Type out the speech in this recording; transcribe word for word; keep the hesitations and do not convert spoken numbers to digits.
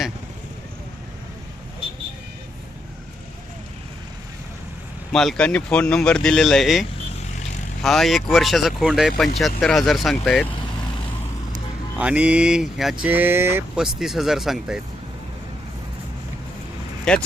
मालकांनी phone number दिलेला आहे. हा एक वर्षाचा खोंड आहे, पंच्याहत्तर हजार सांगतायत आणि ह्याचे पस्तीस हजार सांगतायत.